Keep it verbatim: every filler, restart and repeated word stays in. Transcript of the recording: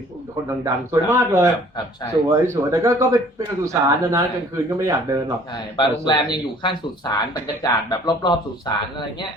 คนดังๆ สวยมากเลย ครับครับใช่ สวยสวยแต่ก็ก็เป็นเป็นสุสานนะนะกลางคืนก็ไม่อยากเดินหรอก ใช่บางโรงแรมยังอยู่ข้างสุสานบรรยากาศแบบรอบๆสุสานอะไรเงี้ย